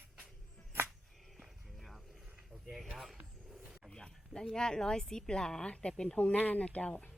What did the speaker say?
โอเคครับ ระยะ 110 หลา แต่เป๋นท่งนานะเจ้า